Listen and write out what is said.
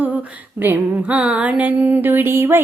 బ్రహ్మానందుడివై.